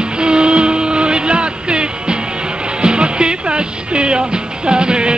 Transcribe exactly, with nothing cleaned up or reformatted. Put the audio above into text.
Úgy látszik, ha kifesti a szemét.